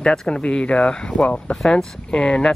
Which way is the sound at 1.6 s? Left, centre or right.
Centre.